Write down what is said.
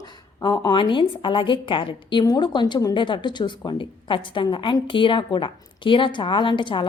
Onions అలాగే carrot, ఈ మూడు కొంచెం ఉండేటట్టు చూసుకోండి ఖచ్చితంగా. అండ్ కీరా కూడా, కీరా చాలా అంటే చాలా.